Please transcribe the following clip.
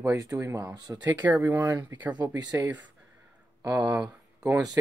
Everybody's doing well. So take care, everyone. Be careful, be safe. Go and stay.